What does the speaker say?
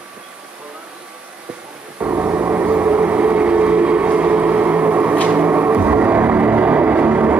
(no speech)